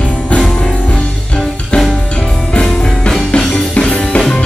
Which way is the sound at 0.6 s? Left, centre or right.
Left.